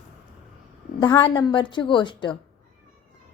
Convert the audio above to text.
10 नंबरची गोष्ट.